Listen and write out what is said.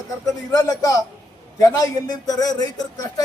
ಕರ್ಕೊಂಡು ಇರೋ ಲೆಕ್ಕ ಜನ ಎಲ್ಲಿರ್ತಾರೆ, ರೈತರ ಕಷ್ಟ.